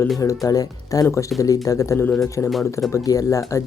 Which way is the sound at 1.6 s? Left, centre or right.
Left.